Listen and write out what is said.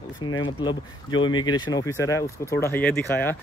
उसने मतलब जो इमिग्रेशन ऑफिसर है उसको थोड़ा ये दिखाया।